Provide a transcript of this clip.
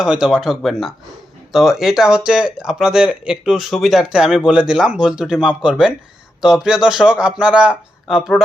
হয়তো বা ঠকবেন না। তো এটা হচ্ছে আপনাদের একটু সুবিধার্থে আমি বলে দিলাম, ভুল ত্রুটি মাফ করবেন। তো প্রিয় দর্শক, আপনারা প্রোডাক্ট।